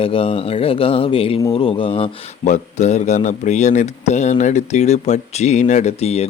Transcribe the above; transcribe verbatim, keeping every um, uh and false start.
அழகா அழகா வேல் முருகா. பக்தர் கணப்பிரிய நிறுத்த நடித்திடு பட்சி நடத்திய.